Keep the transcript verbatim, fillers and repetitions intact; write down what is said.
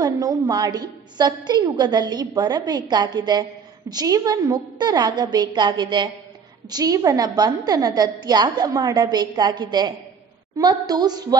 ಮಾಡಿ ಸತ್ಯಯುಗದಲ್ಲಿ ಬರಬೇಕಾಗಿದೆ. ಜೀವನ್ಮುಕ್ತರಾಗಬೇಕಾಗಿದೆ. ಜೀವನ ಬಂಧನದ ತ್ಯಾಗ ಮಾಡಬೇಕಾಗಿದೆ ಮತ್ತು ಸ್ವ.